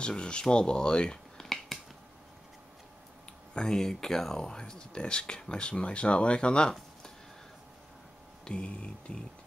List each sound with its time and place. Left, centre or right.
0.0 s speech: left
1.4 s finger snapping: centre
3.6 s speech: centre
8.5 s a sound: left